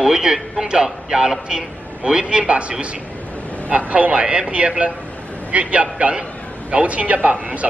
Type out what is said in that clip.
每月工作26天，每天8小時，啊，扣埋 MPF 咧，月入僅9150。